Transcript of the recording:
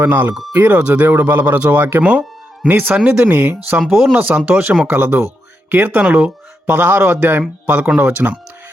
4. ఈరోజు దేవుడు బలపరచు వాక్యము, నీ సన్నిధిని సంపూర్ణ సంతోషము కలదు. కీర్తనలు 16వ అధ్యాయం 11వ వచనం.